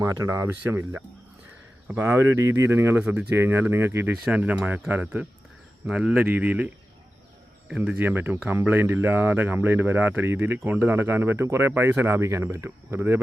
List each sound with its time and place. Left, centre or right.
0.0 s speech: right
4.3 s speech: centre
5.9 s speech: centre
6.2 s speech: right
7.9 s speech: right